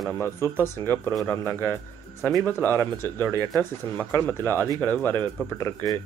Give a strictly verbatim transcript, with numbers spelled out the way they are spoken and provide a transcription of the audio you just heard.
நம்ம super singer program தாங்க. சமீபத்தில் ஆரம்பிச்ச இதோட எட்டாவது சீசன் மக்கள் மத்தியில் அதிக அளவு வரவேற்பு பெற்றிருக்கு.